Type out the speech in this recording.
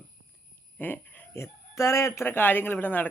എത്ര എത്ര കാര്യങ്ങൾ ഇവിടെ നടക്കും.